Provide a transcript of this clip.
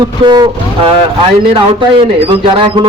আইনের আওতায় এনে এবং যারা এখনো।